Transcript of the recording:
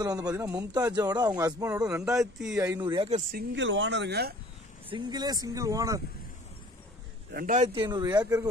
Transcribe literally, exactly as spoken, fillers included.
வந்து பார்த்தீங்கன்னா மும்தாஜோட அவங்க ஹஸ்பண்டோட ரெண்டாயிரத்தி ஐநூறு ஏக்கர் சிங்கிள் ஓனருங்க. சிங்கிளே single owner. ரெண்டாயிரத்தி ஐநூறு ஏக்கருக்கு.